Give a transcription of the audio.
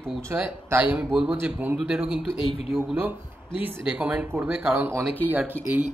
পৌঁছায়। তাই আমি বলবো যে বন্ধুদেরও কিন্তু এই ভিডিওগুলো প্লিজ রেকমেন্ড করবে, কারণ অনেকেই আর কি এই